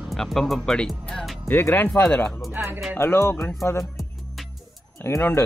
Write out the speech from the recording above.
അപ്പം പടി. ഇത് ഗ്രാൻഡ് ഫാദറാ? Hello grand father, എങ്ങനെയുണ്ട്?